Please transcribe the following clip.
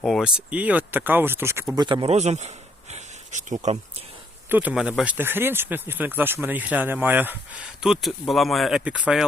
Ось. І от така вже трошки побита морозом штука. Тут у мене, бачите, хрін, щоб ніхто не казав, що в мене ніхрена немає. Тут була моя epic fail.